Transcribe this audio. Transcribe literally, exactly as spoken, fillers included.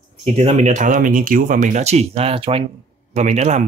Thì thời gian mình đã tháo ra mình nghiên cứu và mình đã chỉ ra cho anh và mình đã làm.